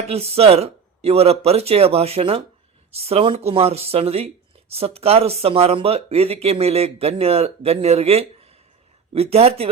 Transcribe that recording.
Patil sir ಇವರ ಪರಿಚಯ ಭಾಷಣ, ಶ್ರವಣ್ ಕುಮಾರ್ ಸನದಿ ಸತ್ಕಾರ ಸಮಾರಂಭ, ವೇದಿಕೆ ಮೇಲೆ ಗಣ್ಯರಿಗೆ ವಿದ್ಯಾರ್ಥಿಗಳ.